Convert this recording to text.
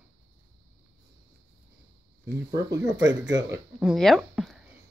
Isn't purple your favorite color? Yep.